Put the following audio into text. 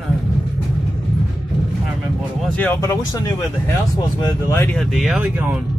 I can't remember what it was. Yeah, but I wish I knew where the house was, where the lady had the yowie going.